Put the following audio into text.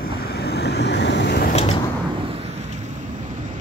(no speech)